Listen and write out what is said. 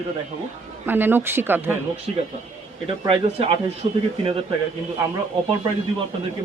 এটা দেখাবো, মানে নকশি কাঁথা। হ্যাঁ, নকশি কাঁথা। এটা প্রাইস আছে 2800 থেকে 3000 টাকা, কিন্তু আমরা অফার প্রাইসে দিব আপনাদেরকে।